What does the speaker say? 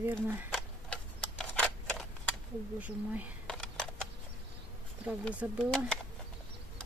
Наверное, о боже мой, правда забыла.